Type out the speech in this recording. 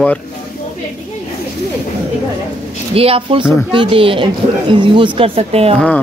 ये आप full suit भी यूज कर सकते हैं। हाँ।